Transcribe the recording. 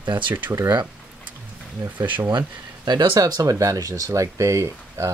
That's your Twitter app, the official one. Now it does have some advantages, like they